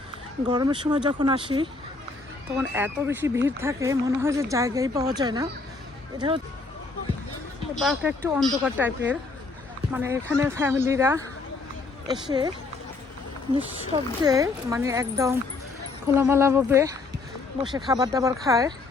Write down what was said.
গরমের সময় যখন আসি তখন এত বেশি ভিড় থাকে, মনে হয় যে জায়গাই পাওয়া যায় না। এটা পার্কটা একটু অন্ধকার টাইপের, মানে এখানে ফ্যামিলিরা এসে নিঃশব্দে মানে একদম খোলামেলাভাবে বসে খাবার দাবার খায়।